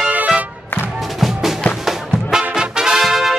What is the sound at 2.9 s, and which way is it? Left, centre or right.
Music, centre.